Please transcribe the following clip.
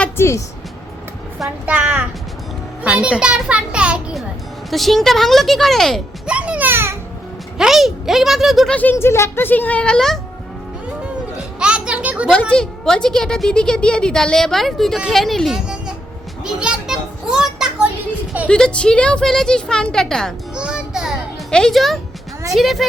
খাচ্ছিস? Fanta. Fanta. Mirinda আর Fanta একই হয়। তো শিংটা ভাঙলো কি করে? জানি না। এই মাত্র দুটো শিং ছিল, একটা শিং হয়ে গেল। একজনকে বলছি কি এটা দিদিকে দিয়ে দি তাহলে এবার, তুই তো খেয়ে নিলি। দিদি একটা গোটা কলিস। তুই তো ছিঁড়েও ফেলেছিস ফান্টাটা। কোথায়? এই যে ছিঁড়ে।